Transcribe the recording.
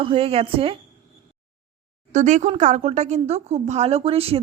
হয়ে গেছে। তো দেখুন কারকলটা কিন্তু খুব ভালো করে সেদ্ধ।